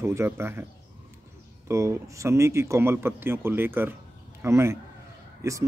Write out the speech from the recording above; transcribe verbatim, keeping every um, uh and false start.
हो जाता है। तो शमी की कोमल पत्तियों को लेकर हमें इसमें।